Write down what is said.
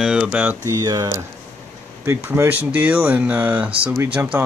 About the big promotion deal, and so we jumped on.